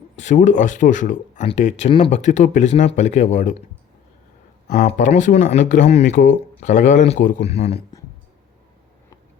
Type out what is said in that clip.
శివుడు అశుతోషుడు, అంటే చిన్న భక్తితో పిలిచినా పలికేవాడు. ఆ పరమశివుని అనుగ్రహం మీకు కలగాలని కోరుకుంటున్నాను.